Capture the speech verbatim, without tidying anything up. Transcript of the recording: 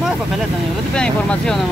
No es papeleta, amigo. Yo te pido información.